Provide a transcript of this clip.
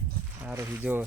આરોહી જો.